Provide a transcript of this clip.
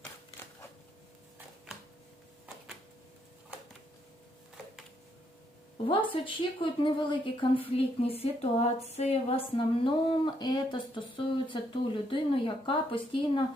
Вас очікують невеликі конфліктні ситуації. В основному це стосується ту людину, яка постійно